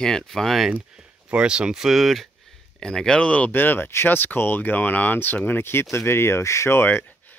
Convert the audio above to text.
Can't find for some food. And I got a little bit of a chest cold going on, so I'm going to keep the video short.